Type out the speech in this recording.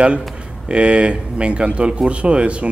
Me encantó el curso, es un